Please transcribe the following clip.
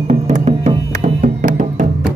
(no speech)